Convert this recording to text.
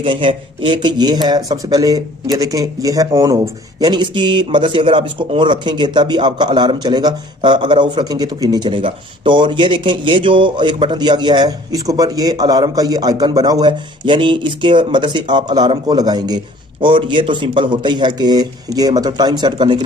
गए हैं। एक ये है, सबसे पहले ये देखें, ये है ऑन ऑफ, यानी इसकी मदद से अगर आप इसको ऑन रखेंगे तभी आपका अलार्म चलेगा, अगर ऑफ रखेंगे तो फिर नहीं चलेगा। तो ये देखें, ये जो एक बटन दिया गया है इसके ऊपर ये अलार्म का ये आइकन बना हुआ है, यानी इसके मदद से आप अलार्म को लगाएंगे। और ये तो सिंपल होता ही है कि ये मतलब टाइम सेट करने के।